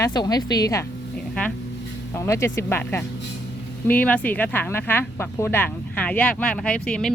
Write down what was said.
ส่งให้ฟรีค่ะนี่นะคะ270 บาทค่ะ มีมาสี่กระถางนะคะกวักโพด่างหายากมากนะคะ FC ไม่